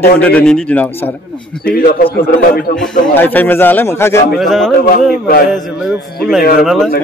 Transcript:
मोनदों दिनैनि दिनाव सार? हाइ फाइ मोजाङालाय मोनखागोन। मोजाङालाय मोनो, माने जेब्लायबो फुटबल नायग्रा नालाय।